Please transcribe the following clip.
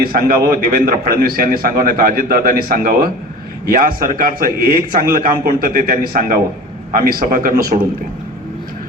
सांगावं, देवेंद्र फडणवीस यांनी सांगावं, नाही तर अजितदादांनी सांगावं, या सरकारचं एक चांगलं काम कोणतं ते त्यांनी सांगावं. आम्ही सभा करणं सोडून देऊ.